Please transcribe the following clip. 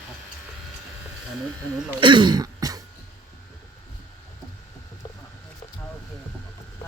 ทางนู้น ทางนู้นเรา โอเค